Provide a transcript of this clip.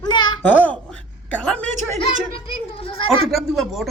ও colour match হয়ে গেছে। Autograph দিব।